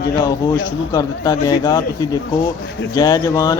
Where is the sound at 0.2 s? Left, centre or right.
Centre.